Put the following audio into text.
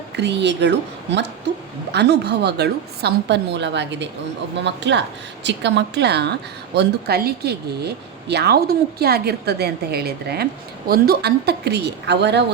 ಕ್ರಿಯೆಗಳು ಮತ್ತು ಅನುಭವಗಳು ಸಂಪನ್ಮೂಲವಾಗಿದೆ. ಒಬ್ಬ ಮಕ್ಕಳ, ಚಿಕ್ಕ ಮಕ್ಕಳ ಒಂದು ಕಲಿಕೆಗೆ ಯಾವುದು ಮುಖ್ಯ ಆಗಿರ್ತದೆ ಅಂತ ಹೇಳಿದರೆ, ಒಂದು ಅಂತಃಕ್ರಿಯೆ ಅವರ.